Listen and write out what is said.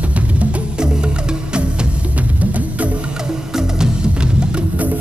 (no speech)